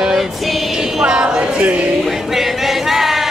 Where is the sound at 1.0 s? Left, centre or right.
Right.